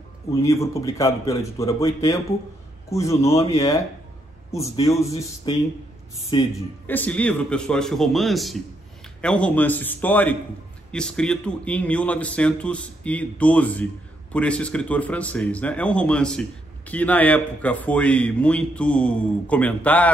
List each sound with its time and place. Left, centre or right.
0.3 s a man's voice: centre
6.9 s a man's voice: centre